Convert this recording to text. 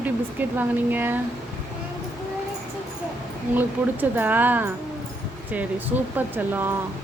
எப்படி பிஸ்கெட் வாங்குனீங்க? உங்களுக்கு பிடிச்சதா? சரி, சூப்பர் செல்லம்.